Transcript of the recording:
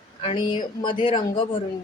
आणि मध्ये रंग भरून.